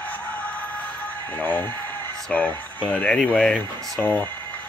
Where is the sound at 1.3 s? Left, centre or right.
Left.